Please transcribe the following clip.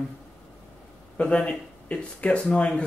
But then it gets annoying because